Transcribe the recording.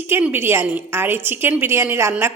Chicken biryani. আর এই chicken biryani রান্না।